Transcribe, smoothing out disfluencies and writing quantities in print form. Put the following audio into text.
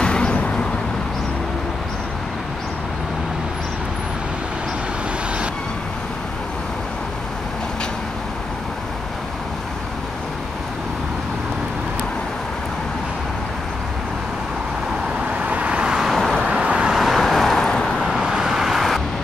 (no speech)